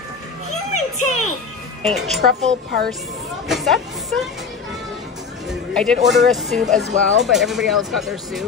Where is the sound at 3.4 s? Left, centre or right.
Centre.